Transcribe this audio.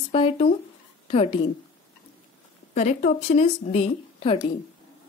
By 2, 13. Correct option is D, 13.